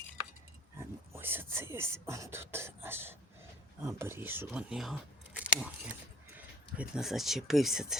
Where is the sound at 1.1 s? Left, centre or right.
Centre.